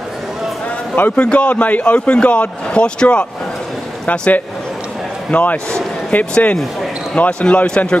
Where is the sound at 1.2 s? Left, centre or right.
Centre.